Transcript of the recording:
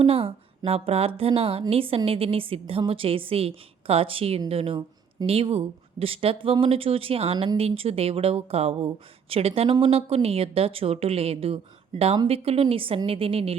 నా ప్రార్థన నీ సన్నిధిని సిద్ధము చేసి కాచియుందును. నీవు దుష్టత్వమును చూచి ఆనందించు దేవుడవు కావు. చెడుతనమునకు నీ యొద్ద చోటు లేదు. డాంబికులు నీ సన్నిధిని.